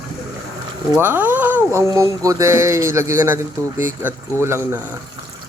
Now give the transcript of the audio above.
Wow! Ang munggo day. Lagyan natin tubig at kulang na.